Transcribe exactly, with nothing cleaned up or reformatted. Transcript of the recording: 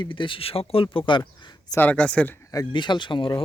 বিদেশি সকল প্রকার চারা গাছের এক বিশাল সমারোহ।